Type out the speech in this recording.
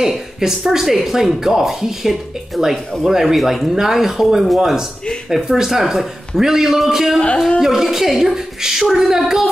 Hey, his first day playing golf, he hit, like, what did I read? Like 9 hole-in-ones. Like, first time playing. Really, Lil' Kim? Yo, you can't, you're shorter than that golf.